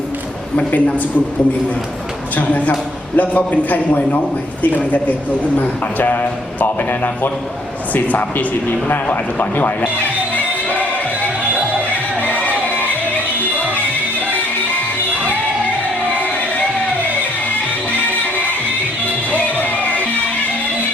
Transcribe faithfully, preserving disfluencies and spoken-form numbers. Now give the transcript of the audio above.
มันเป็นนามสกุลผมเองเลย ใช่ นะครับ แล้วก็เป็นค่ายมวยน้องใหม่ที่กำลังจะเติบโตขึ้นมา อาจจะต่อไปในอนาคตสี่สามปีสี่ปีข้างหน้าก็อาจจะต่อยไม่ไหวแล้ว